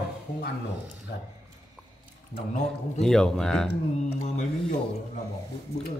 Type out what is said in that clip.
Không ăn nổi, gạch. Lòng nốt không thích. Nhiều mà. Mấy miếng dồi là bỏ bữa.